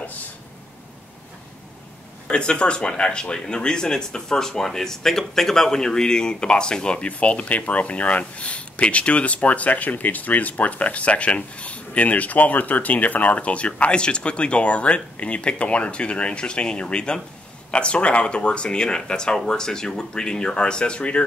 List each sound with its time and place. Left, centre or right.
2.2 s speech: centre